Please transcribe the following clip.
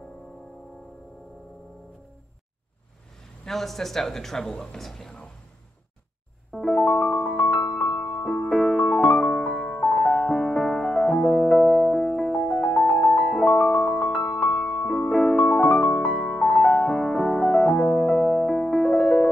Now let's test out the treble of this piano.